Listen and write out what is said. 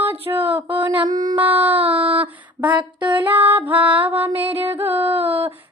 చూపునమ్మా, భక్తుల భావమెరుగు.